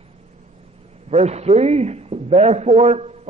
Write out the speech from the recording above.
Verse 3, therefore,